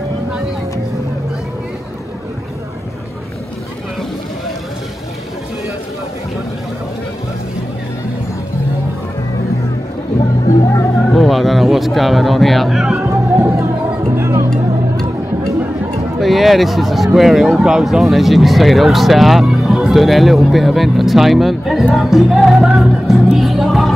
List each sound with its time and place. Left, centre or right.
11.1 s a sound: centre
13.0 s music: right
16.2 s speech: centre
21.9 s music: centre